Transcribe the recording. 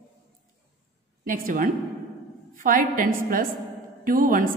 Next one, 5 tens plus 2 ones.